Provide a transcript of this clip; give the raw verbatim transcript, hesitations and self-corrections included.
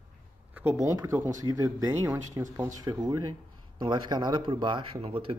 Ficou bom porque eu consegui ver bem onde tinha os pontos de ferrugem. Não vai ficar nada por baixo, não vou ter